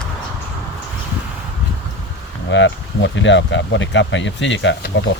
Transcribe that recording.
ว่างวดที่แล้วก็บ่ได้กลับให้ FC ก็ขอโทษ